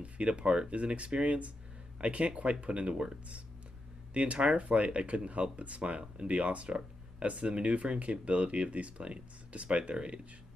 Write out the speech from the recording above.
Feet apart is an experience I can't quite put into words. The entire flight I couldn't help but smile and be awestruck as to the maneuvering capability of these planes, despite their age.